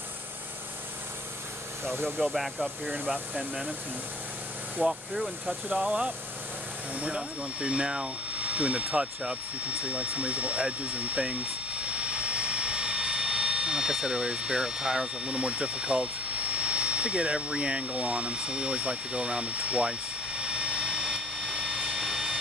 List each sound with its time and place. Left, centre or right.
2.2 s speech: centre
2.9 s speech: centre
4.8 s speech: right
11.9 s vehicle: right